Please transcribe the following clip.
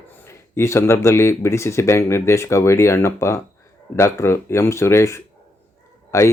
ಈ ಸಂದರ್ಭದಲ್ಲಿ BDCC bank ನಿರ್ದೇಶಕ YD Annappa, doctor M Suresh, I.